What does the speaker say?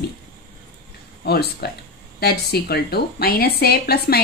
B whole square, that is equal to minus a plus.